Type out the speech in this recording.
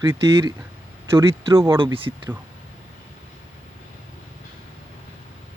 প্রকৃতির চরিত্র বড় বিচিত্র।